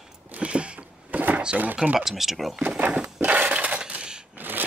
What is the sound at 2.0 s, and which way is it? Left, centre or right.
Speech, centre.